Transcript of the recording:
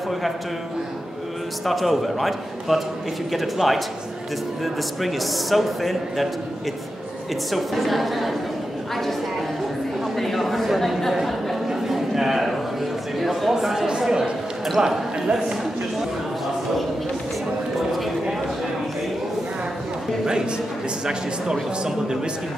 You have to start over, right? But if you get it right, the spring is so thin that it's so thin. I just Yeah, all kinds of skills. And right, and let's just race. This is actually a story of somebody risking.